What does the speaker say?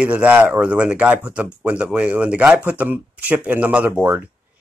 Either that or when the guy put the chip in the motherboard,